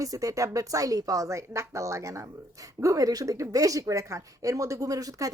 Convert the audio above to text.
ফার্মেসিতে ট্যাবলেট চাইলেই পাওয়া যায়, ডাক্তার লাগে না। ঘুমের ওষুধ একটু বেশি করে খান। এর মধ্যে ঘুমের ওষুধ খাইতে।